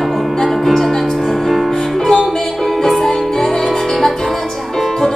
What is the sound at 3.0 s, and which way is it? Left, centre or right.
Music, centre.